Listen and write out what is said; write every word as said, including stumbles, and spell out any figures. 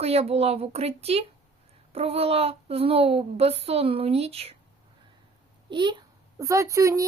Я була в укритті, провела знову безсонну ніч. І за цю ніч.